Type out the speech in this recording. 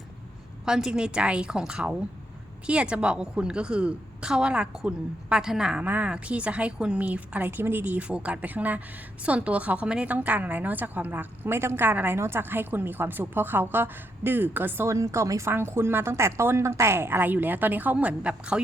ความจริงในใจของเขา ที่อยากจะบอกกับคุณก็คือเขาว่ารักคุณปรารถนามากที่จะให้คุณมีอะไรที่มันดีๆโฟกัสไปข้างหน้า ส่วนตัวเขาเขาไม่ได้ต้องการอะไรนอกจากความรัก ไม่ต้องการอะไรนอกจากให้คุณมีความสุข เพราะเขาก็ดื้อก็ซนก็ไม่ฟังคุณมาตั้งแต่ต้นตั้งแต่อะไรอยู่แล้ว ตอนนี้เขาเหมือนแบบเขา